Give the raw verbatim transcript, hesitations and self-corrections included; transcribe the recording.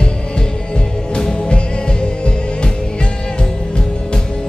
Yeah.